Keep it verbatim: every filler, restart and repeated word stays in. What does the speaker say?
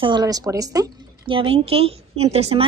dólares por este. Ya ven que entre semana.